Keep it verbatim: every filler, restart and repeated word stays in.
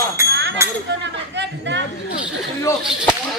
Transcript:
ஐயோ.